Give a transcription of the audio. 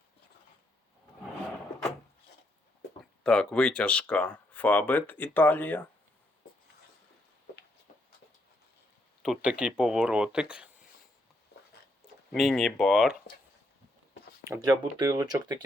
Так, витяжка Fabet, Італія. Тут такий поворотик. Міні-бар для бутилочок такий.